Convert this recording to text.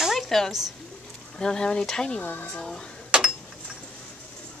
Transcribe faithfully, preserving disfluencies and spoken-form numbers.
I like those. They don't have any tiny ones, though.